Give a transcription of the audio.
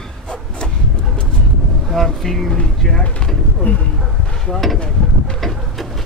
Now I'm feeding the jack or the shock back.